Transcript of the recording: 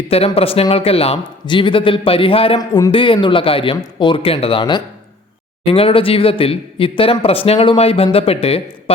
ഇത്തരം പ്രശ്നങ്ങൾക്കെല്ലാം ജീവിതത്തിൽ പരിഹാരം ഉണ്ട് എന്നുള്ള കാര്യം ഓർക്കേണ്ടതാണ്. നിങ്ങളുടെ ജീവിതത്തിൽ ഇത്തരം പ്രശ്നങ്ങളുമായി ബന്ധപ്പെട്ട്.